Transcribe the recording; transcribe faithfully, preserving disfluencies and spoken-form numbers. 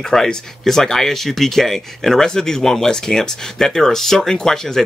Christ, just like I S U P K and the rest of these One West camps, that there are certain questions that